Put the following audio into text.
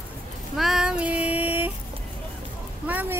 Mami! Mami!